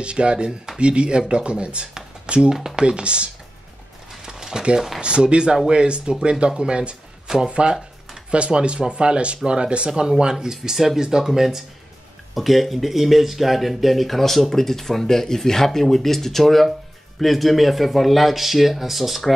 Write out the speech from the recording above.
Garden PDF document, 2 pages. Okay, so these are ways to print document from file. First one is from File Explorer. The second one is if you save this document, okay, in the Image Garden, then you can also print it from there. If you're happy with this tutorial, please do me a favor, like, share, and subscribe.